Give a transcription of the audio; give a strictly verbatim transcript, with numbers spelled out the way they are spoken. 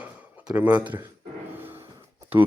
три метри. Тут.